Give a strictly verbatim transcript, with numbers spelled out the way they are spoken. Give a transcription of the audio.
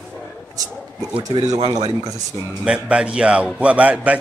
Otebereza okubanga bali mu kasasiro munda. Bali awo kuba.